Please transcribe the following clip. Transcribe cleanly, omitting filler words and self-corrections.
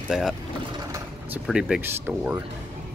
That. It's a pretty big store.